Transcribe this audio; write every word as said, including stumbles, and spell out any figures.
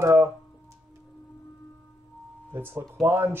It's Laquan.